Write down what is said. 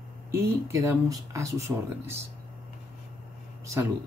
Y quedamos a sus órdenes. Saludos.